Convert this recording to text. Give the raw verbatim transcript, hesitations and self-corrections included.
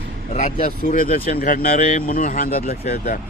राज्यात सूर्यदर्शन घडणार आहे म्हणून हा अंदाज लक्षात घ्यायचा.